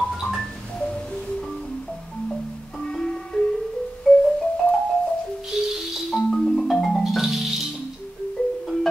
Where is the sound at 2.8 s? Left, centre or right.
Centre.